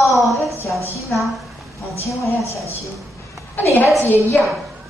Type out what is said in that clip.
要小心啊，哦，千万要小心。那女孩子也一样。